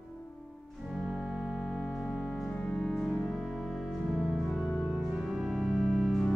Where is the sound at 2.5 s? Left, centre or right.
Centre.